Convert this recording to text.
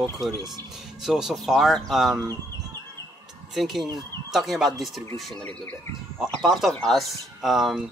Curious. So far, talking about distribution a little bit. A part of us.